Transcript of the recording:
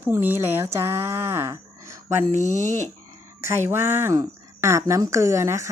พรุ่งนี้แล้วจ้า วันนี้ใครว่างอาบน้ำเกลือนะคะ